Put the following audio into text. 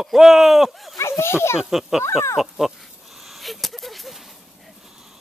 Whoa!